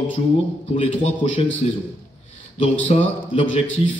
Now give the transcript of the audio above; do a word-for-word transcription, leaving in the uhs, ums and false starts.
Tour pour les trois prochaines saisons. Donc ça, l'objectif.